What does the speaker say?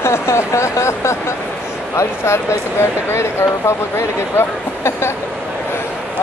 I just trying to make America great or Republic great again, bro.